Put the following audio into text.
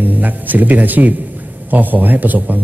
นักศิลปินอาชีพ ก็ขอให้ประสบความ